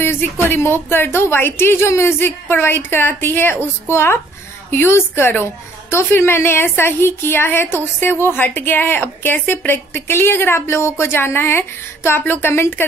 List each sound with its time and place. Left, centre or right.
0.0 s a woman's voice: left